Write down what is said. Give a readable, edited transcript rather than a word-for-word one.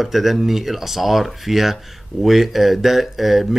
تدني الأسعار فيها، وده.